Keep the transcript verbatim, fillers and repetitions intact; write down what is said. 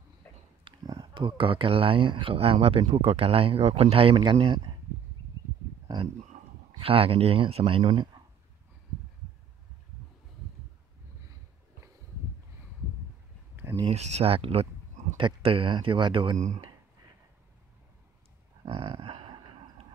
ผู้ก่อการร้ายเขาอ้างว่าเป็นผู้ก่อการร้ายก็คนไทยเหมือนกันเนี่ย ฆ่ากันเองสมัยนู้น อันนี้ซากรถแทรกเตอร์ที่ว่าโดน